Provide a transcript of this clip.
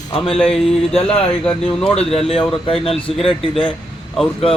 ಆಮೇಲೆ ಇದೆಲ್ಲ ಈಗ ನೀವು ನೋಡಿದ್ರಿ, ಅಲ್ಲಿ ಅವರ ಕೈನಲ್ಲಿ ಸಿಗರೇಟ್ ಇದೆ, ಅವ್ರ.